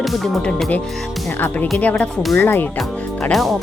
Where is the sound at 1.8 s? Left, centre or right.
Left.